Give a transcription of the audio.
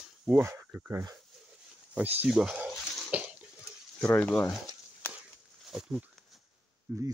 О, какая осина тройная. А тут лист.